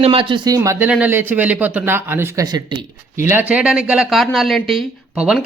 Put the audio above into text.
Cinema చూసి మధ్యలోనే లేచి వెళ్ళిపోతున్న అనుష్క శెట్టి. ఇలా చేయడానికి గల కారణాలేంటి? పవన్